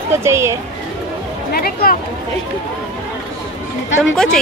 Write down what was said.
को चाहिए? मेरे को। तुमको चाहिए?